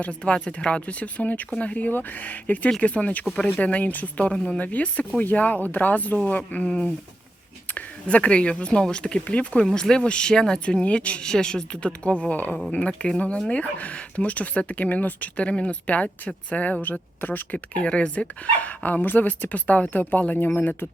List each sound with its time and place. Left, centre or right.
0.0 s speech: left
1.9 s speech: left
4.3 s speech: centre
4.6 s speech: left
8.0 s speech: left
11.3 s speech: centre; by 20.5 s left